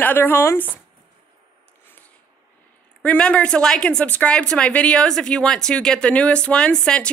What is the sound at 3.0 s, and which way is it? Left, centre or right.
Speech, centre.